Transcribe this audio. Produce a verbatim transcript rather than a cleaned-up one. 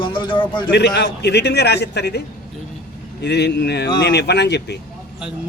వందల రూపాయలు మీరు రిటర్న్గా రాసిస్తారు ఇది ఇది నే- నేను ఇవ్వనని చెప్పి. అది.